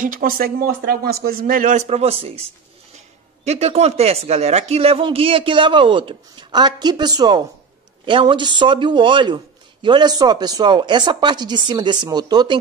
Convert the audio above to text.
Gente consegue mostrar algumas coisas melhores para vocês. O que que acontece, galera? Aqui leva um guia, aqui leva outro. Aqui, pessoal, é onde sobe o óleo. E olha só, pessoal, essa parte de cima desse motor tem